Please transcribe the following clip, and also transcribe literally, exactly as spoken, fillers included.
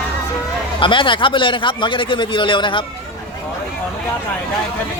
อ่ะแม่ถ่ายครับไปเลยนะครับ น้องจะได้ขึ้นเวทีเร็วๆนะครับ ขออนุญาตถ่ายได้แค่